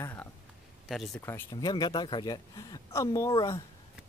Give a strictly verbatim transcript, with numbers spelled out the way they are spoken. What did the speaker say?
That is the question. We haven't got that card yet. Amora!